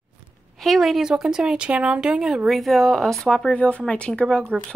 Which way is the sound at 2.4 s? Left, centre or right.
Centre.